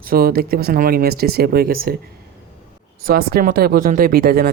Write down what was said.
So দেখতে পাচ্ছেন আমার ইমেজটি সেভ হয়ে গেছে। সো আজকের মতো এ পর্যন্তই, বিদায় জানাচ্ছি।